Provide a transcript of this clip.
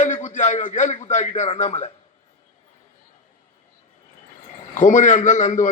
கேலி கூத்தாக்கிட்டார் அண்ணாமலை. குமரி அனந்தல் நடந்து.